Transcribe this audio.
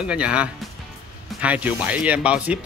Cả nhà ha. 2,7 triệu em bao ship.